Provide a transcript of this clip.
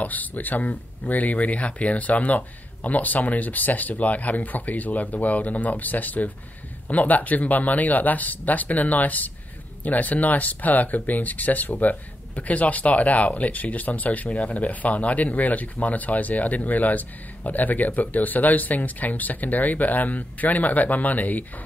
Which I'm really, really happy in. So I'm not someone who's obsessed with like having properties all over the world, and I'm not that driven by money. Like that's been a nice, you know, it's a nice perk of being successful. But because I started out literally just on social media having a bit of fun, I didn't realise you could monetize it. I didn't realise I'd ever get a book deal. So those things came secondary. But if you're only motivated by money,